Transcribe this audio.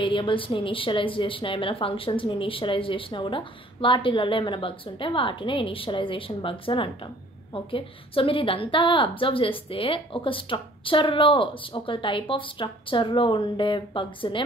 వేరియబుల్స్ని initialise చేసినా, ఏమైనా ఫంక్షన్స్ని initialise చేసినా కూడా వాటిలలో ఏమైనా బగ్స్ ఉంటే వాటినే ఇనిషియలైజేషన్ బగ్స్ అని అంటాం. ఓకే, సో మీరు ఇదంతా అబ్జర్వ్ చేస్తే ఒక స్ట్రక్చర్లో, ఒక టైప్ ఆఫ్ స్ట్రక్చర్లో ఉండే బగ్స్నే.